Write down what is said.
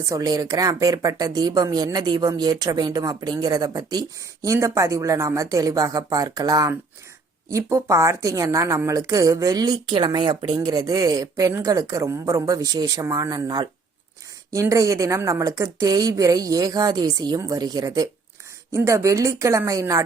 சொல்லியிருக்கிறேன். அப்பேற்பட்ட தீபம் என்ன தீபம் ஏற்ற வேண்டும் அப்படிங்கிறத பத்தி இந்த பதிவுல நாம தெளிவாக பார்க்கலாம். இப்போ பார்த்தீங்கன்னா நம்மளுக்கு வெள்ளிக்கிழமை அப்படிங்கிறது பெண்களுக்கு ரொம்ப ரொம்ப விசேஷமான நாள். இன்றைய தினம் நம்மளுக்கு தேய்பிறை ஏகாதேசியும் வருகிறது. இந்த வெள்ளிக்கிழமை.